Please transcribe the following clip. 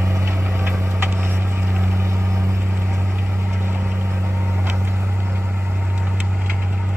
(no speech)